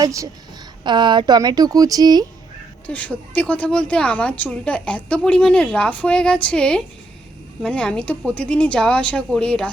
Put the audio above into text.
Tomato কুচি। তো সত্যি কথা বলতে আমার চুলটা এত পরিমাণে রাফ হয়ে গেছে, মানে আমি তো প্রতিদিনই যাওয়া আসা করি।